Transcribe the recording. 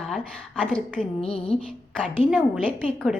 அதற்கு நீ கடின உழைப்பை கொடு.